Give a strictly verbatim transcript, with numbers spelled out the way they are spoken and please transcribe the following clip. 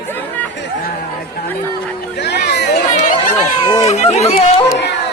তৃতীয়।